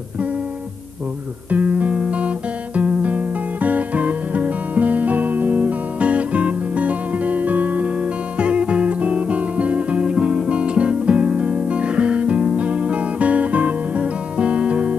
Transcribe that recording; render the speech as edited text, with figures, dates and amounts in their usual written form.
Oldu.